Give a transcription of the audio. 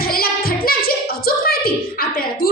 झालेल्या घटनांची अचूक माहिती आपल्याला.